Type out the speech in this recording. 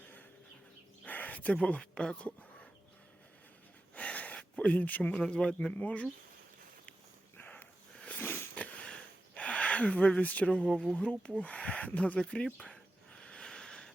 Це було пекло. По-іншому назвати не можу. Вивіз чергову групу на закріп.